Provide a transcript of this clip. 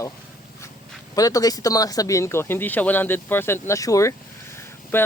Pero ito guys, ito mga sasabihin ko, hindi siya 100% na sure.